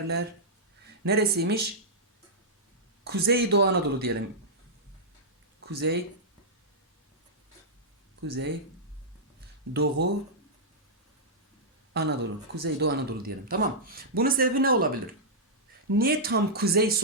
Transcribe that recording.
Neresiymiş? Kuzey Doğu Anadolu diyelim. Kuzey Doğu Anadolu. Kuzey Doğu Anadolu diyelim. Tamam. Bunun sebebi ne olabilir? Niye tam kuzey?